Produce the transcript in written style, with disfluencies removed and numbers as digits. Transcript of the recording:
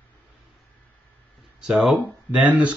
So then the